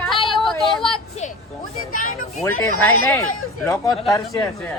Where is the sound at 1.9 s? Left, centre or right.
Left.